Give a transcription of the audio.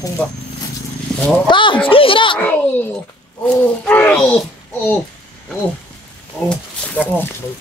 Ah, sige na. Oh.